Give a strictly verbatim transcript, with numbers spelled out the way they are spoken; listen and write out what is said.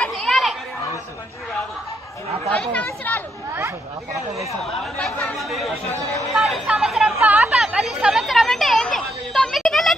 చేయాలి. పది సంవత్సరాలు, పది సంవత్సరం పాప, పది సంవత్సరం అంటే ఏంది? తొమ్మిది నెలల.